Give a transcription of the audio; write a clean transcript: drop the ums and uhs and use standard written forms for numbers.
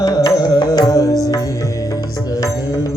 Aziz.